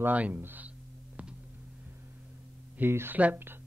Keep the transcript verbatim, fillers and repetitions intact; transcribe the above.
Lines. He slept.